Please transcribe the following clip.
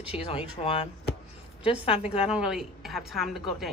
Cheese on each one. Just something, because I don't really have time to go up there.